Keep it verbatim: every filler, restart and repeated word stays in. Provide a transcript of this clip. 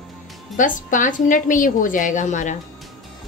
बस पाँच मिनट में ये हो जाएगा हमारा।